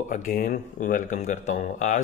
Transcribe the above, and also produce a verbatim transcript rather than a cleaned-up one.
Again welcome करता हूँ। आज।